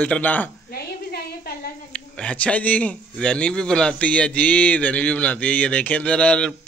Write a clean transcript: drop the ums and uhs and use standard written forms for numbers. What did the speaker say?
ना। नहीं, अभी नहीं है, पहला। अच्छा जी, जैनी भी बनाती है जी, जैनी भी बनाती है। ये देखें ज़रा।